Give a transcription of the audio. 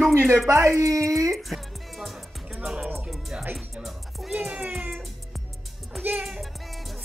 Kulungile, bye. Yeah.